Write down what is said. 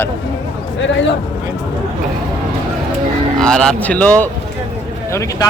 আর আজ ছিল।